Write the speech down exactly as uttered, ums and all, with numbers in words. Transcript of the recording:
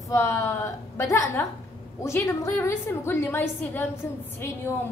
فبدأنا وجينا بنغير الاسم، يقول لي ما يصير، لازم تسعين يوم.